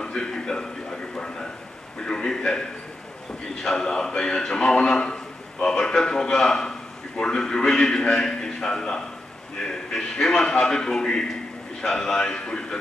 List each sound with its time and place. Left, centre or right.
0.0 s a sound: centre
2.0 s speech: centre
3.6 s speech: centre